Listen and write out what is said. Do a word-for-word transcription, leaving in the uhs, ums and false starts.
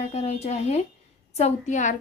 काय करायचे आहे, चौथी आर्क.